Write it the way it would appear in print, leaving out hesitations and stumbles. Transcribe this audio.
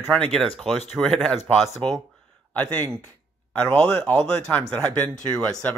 Trying to get as close to it as possible. I think out of all the times that I've been to a 7.